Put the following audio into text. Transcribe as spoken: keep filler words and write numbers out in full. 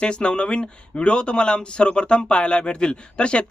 नवनवीन व्हिडिओ तुम्हाला आमचे सर्वप्रथम पाहायला भेटतील. तर शेतकरी.